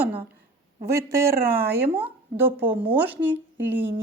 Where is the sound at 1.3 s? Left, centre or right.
Right.